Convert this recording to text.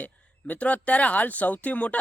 મિત્રો, અત્યારે હાલ સૌથી મોટા